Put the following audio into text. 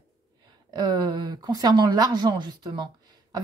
Concernant l'argent, justement.